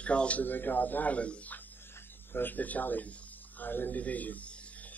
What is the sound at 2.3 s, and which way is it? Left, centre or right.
Speech, left.